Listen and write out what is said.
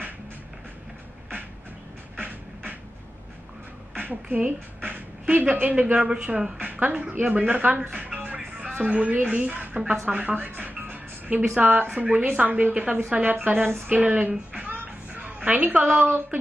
Oke. Hide in the garbage. Kan ya bener kan, sembunyi di tempat sampah. Ini bisa sembunyi sambil kita bisa lihat keadaan sekeliling. Nah, ini kalau